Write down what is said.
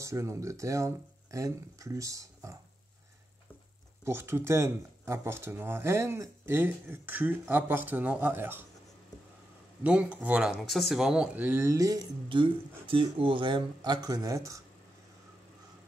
Le nombre de termes n plus 1. Pour tout n appartenant à N et Q appartenant à R. Donc voilà, donc ça c'est vraiment les deux théorèmes à connaître.